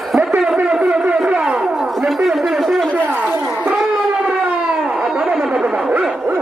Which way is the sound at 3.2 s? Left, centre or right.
Right.